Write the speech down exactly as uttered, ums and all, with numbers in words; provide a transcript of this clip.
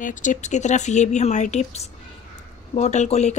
Next tips की तरफ, ये भी हमारी टिप्स बॉटल को लेकर।